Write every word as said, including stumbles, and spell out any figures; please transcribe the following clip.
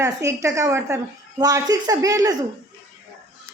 એક ટકા વળતર. વાર્ષિક સભ્ય એટલે શું?